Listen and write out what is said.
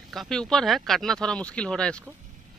काफ़ी ऊपर है, काटना थोड़ा मुश्किल हो रहा है इसको।